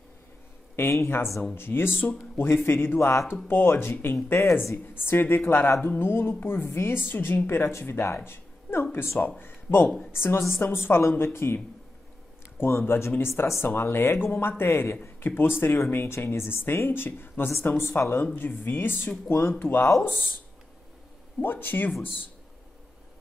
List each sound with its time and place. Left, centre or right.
0.7 s speech: left
21.4 s speech: left